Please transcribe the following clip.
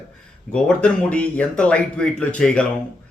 గోవర్ధన్ ముడి ఎంత లైట్ వెయిట్లో చేయగలం?